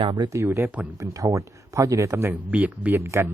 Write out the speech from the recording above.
ดาวมฤตยูได้ผลเป็นโทษ เพราะอยู่ในตำแหน่งเบียดเบียนกัน